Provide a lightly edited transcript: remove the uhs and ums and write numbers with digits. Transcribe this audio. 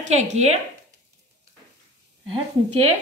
Akkagi. Ha-tent-i.